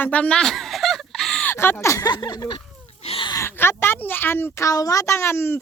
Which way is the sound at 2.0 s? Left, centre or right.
Left.